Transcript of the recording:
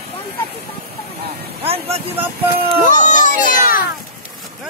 Ganpati Bappa. Morya.